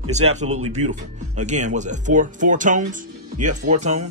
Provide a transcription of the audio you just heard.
It's absolutely beautiful. Again, was that four tones? Yeah, four tones.